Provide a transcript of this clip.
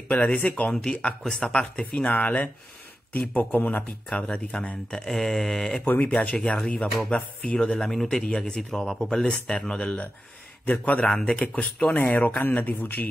Quella dei secondi ha questa parte finale tipo come una picca praticamente, e poi mi piace che arriva proprio a filo della minuteria che si trova proprio all'esterno del quadrante, che è questo nero canna di fucile.